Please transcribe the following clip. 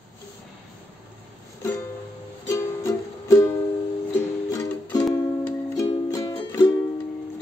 (no speech)